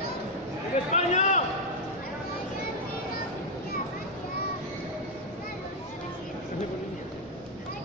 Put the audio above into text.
¡Viva España!